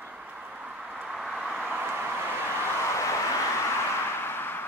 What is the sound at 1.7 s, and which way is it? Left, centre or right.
Vehicle, right.